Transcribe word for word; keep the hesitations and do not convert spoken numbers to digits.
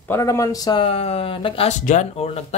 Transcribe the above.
Para naman sa nag-ask dyan or nagtanong.